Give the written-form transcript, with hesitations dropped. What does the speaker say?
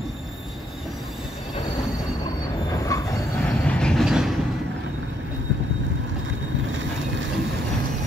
(no speech)